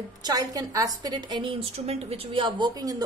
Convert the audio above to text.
Child can aspirate any instrument which we are working in the